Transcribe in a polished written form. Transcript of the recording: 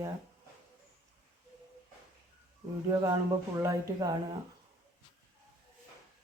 Video കാണുമ്പോൾ ഫുള്ളായിട്ട് കാണുക.